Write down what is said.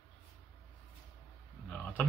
Alors, attendez.